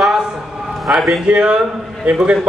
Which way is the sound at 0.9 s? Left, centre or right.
Centre.